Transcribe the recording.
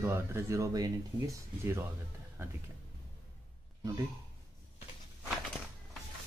ಆದರೆ 0 by anything is 0 ಆಗುತ್ತೆ. ಅದಕ್ಕೆ ನೋಡಿ.